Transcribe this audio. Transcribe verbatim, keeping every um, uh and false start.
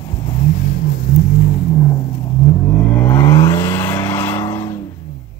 (no speech)